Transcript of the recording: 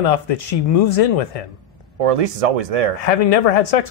Enough that she moves in with him. Or at least is always there. Having never had sex.